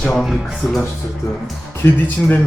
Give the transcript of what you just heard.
Canlıyı kısırlaştırdığım, kedi için.